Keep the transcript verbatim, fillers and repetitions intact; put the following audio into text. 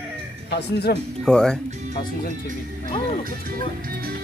Pasinjrim. Hoi. Pasinjrim T V.